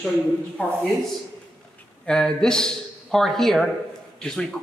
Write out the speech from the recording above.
Show you what each part is. This part here is